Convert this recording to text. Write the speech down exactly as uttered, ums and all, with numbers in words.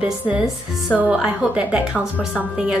Business, so I hope that that counts for something.